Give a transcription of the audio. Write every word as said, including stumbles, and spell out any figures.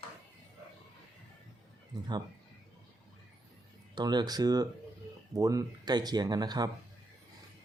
นี่ครับ ต้องเลือกซื้อ โวลต์ใกล้เคียงกันนะครับ